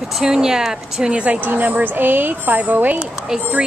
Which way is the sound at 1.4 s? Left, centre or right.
Right.